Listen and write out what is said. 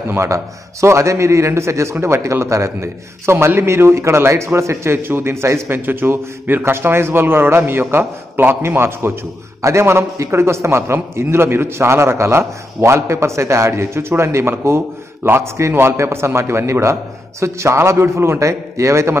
అనమాట. సో అదే మీరు ఈ రెండు సెట్ చేసుకుంటే వర్టికల్లో తయారవుతుంది. సో మళ్ళీ మీరు ఇక్కడ లైట్స్ కూడా సెట్ చేయొచ్చు, దీని సైజ్ పెంచొచ్చు, మీరు కస్టమైజబుల్ కూడా మీ యొక్క క్లాక్ని మార్చుకోవచ్చు. అదే మనం ఇక్కడికి వస్తే మాత్రం ఇందులో మీరు చాలా రకాల వాల్ పేపర్స్ అయితే యాడ్ చేయొచ్చు. చూడండి, మనకు lock screen wall papers అన్నమాట ఇవన్నీ కూడా. సో చాలా బ్యూటిఫుల్గా ఉంటాయి. ఏవైతే